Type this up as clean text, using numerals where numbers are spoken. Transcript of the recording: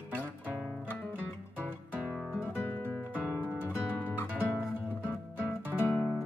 (no speech)